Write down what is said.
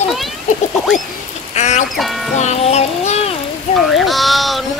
Ai, thịt gà lớn nha. Rồi.